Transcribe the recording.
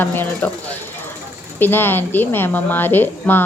അമ്മയാണ് കേട്ടോ. പിന്നെ ആൻറ്റി, മേമമാർ,